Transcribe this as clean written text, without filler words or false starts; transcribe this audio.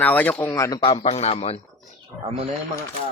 Tan-awa nyo kung ano paampang namon. Amo na yung mga.